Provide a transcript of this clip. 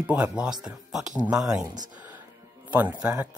People have lost their fucking minds. Fun fact,